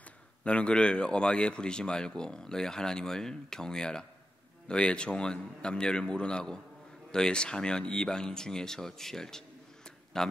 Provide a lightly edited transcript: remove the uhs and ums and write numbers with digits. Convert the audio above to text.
너는 그를 엄하게 부리지 말고 너희 하나님을 경외하라. 너의 종은 남녀를 모론하고 너의 사면 이방인 중에서 취할지.